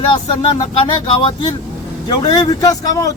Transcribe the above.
असताना नकाने गावातील जेवढेही विकास कामं होते.